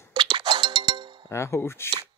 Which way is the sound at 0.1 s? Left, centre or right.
Right.